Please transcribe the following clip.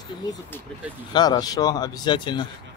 Музыку, приходите. Хорошо, обязательно.